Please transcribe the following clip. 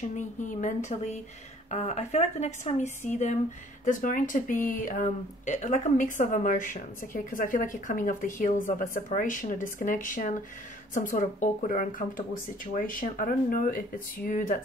Mentally. I feel like the next time you see them, there's going to be like a mix of emotions, okay? Because I feel like you're coming off the heels of a separation, a disconnection, some sort of awkward or uncomfortable situation. I don't know if it's you that